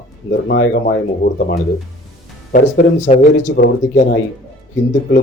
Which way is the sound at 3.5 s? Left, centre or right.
Left.